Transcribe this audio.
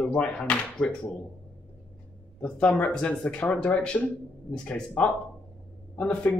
The right hand grip rule. The thumb represents the current direction, in this case up, and the